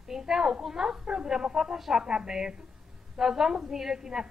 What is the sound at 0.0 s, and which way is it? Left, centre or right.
A woman's voice, centre.